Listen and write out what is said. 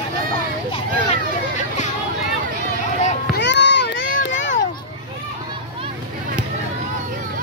Liêu.